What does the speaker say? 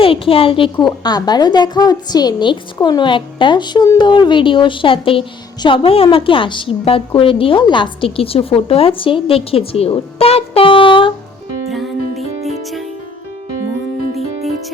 খেয়াল রেখো। আবারও দেখা হচ্ছে নেক্সট কোনো একটা সুন্দর ভিডিওর সাথে। সবাই আমাকে আশীর্বাদ করে দিও। লাস্টে কিছু ফটো আছে, দেখে যেও। টাটা। প্রাণ দিতে চাই, মন দিতে।